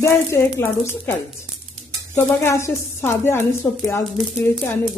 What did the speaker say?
द्यायचे एक लाडू सकाळीच. तर बघा, असे साधे आणि सोपे आज मी तिळीचे आणि.